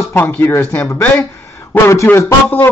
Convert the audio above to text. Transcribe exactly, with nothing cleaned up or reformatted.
Punk Eater has Tampa Bay. Whoever two has Buffalo.